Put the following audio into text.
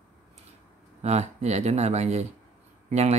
Rồi, như vậy chỗ này bằng gì? Nhân lên.